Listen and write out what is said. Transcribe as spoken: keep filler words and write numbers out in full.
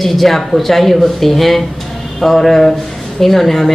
चीज़ें आपको चाहिए होती हैं और इन्होंने हमें।